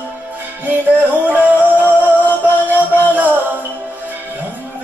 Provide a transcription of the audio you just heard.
හිනහුණා බල බලා.